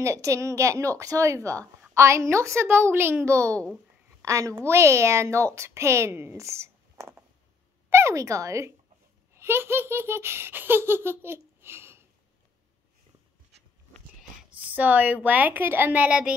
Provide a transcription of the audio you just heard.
That didn't get knocked over. I'm not a bowling ball. And we're not pins. There we go. So where could Amella be